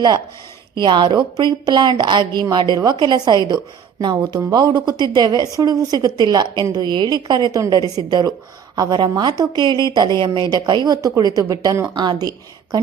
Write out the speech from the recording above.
ಯಾರೋ pre planned ಆಗಿ ಮಾಡಿರುವ ಕೆಲಸ ಇದು. ನಾವು ತುಂಬಾ ಹುಡುಕುತ್ತಿದ್ದೇವೆ, ಸುಳಿವು ಸಿಗುತ್ತಿಲ್ಲ ಎಂದು ಹೇಳಿ ಕರೆ ತುಂಡರಿಸಿದ್ದರು. ಅವರ ಮಾತು ಕೇಳಿ ತಲೆಯ ಮೇಲೆ ಕೈ ಹೊತ್ತು ಕುಳಿತು ಬಿಟ್ಟನು ಆದಿ.